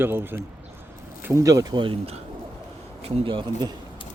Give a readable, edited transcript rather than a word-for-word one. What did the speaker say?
우선 종자가 좋아야 됩니다. 종자가. 근데.